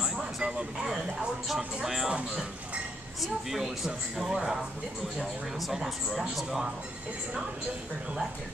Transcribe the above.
Because I love a good chunk of lamb or some veal or something. I think that would work really well with it. It's almost Rogan style. It's not just for collectors.